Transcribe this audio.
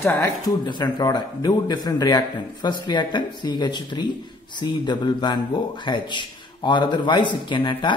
Attack two different product, two different reactant. First reactant CH3 C double bond O H, or otherwise it can attack.